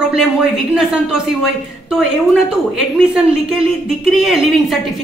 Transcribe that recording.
Problem હોય, વિઘ્ન સંતોષી હોય, તો એવું નહોતું. એડમિશન લીધેલી દીકરીએ લિવિંગ સર્ટિફિકેટ.